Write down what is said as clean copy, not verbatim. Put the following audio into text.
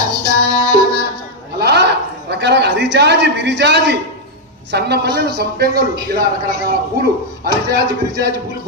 అలా రకరకాల అరిజాజి విరిజాజి సన్న మల్లెలు సంపెంగలు ఇలా రకరకాల పూలు అరిజాజి విరిజాజి పూలు.